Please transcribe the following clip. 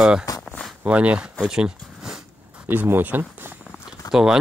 Ваня очень измучен, то Ваня.